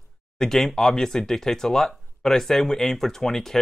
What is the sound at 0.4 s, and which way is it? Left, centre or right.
Speech, centre.